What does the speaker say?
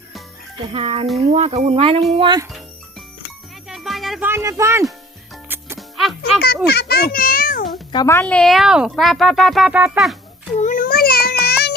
ไปหางัวกับอุ่นไว้นะงัว จันฟอนจันฟอนจันฟอน อ่ะอ่ะ กลับบ้านแล้ว กลับบ้านเร็วไป้าป้าป้าป้าป้าป้า มันมืดแล้วนะ